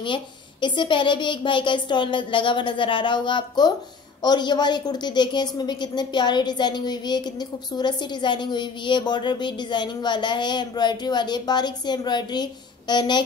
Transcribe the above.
है। इससे पहले भी एक भाई का स्टॉल लगा हुआ नजर आ रहा होगा आपको। और ये वाली कुर्ती देखें, इसमें भी कितने प्यारी डिजाइनिंग हुई हुई है, कितनी खूबसूरत सी डिजाइनिंग हुई हुई है। बॉर्डर भी डिजाइनिंग वाला है, एम्ब्रॉयडरी वाली है, बारीक सी एम्ब्रॉयडरी नेक।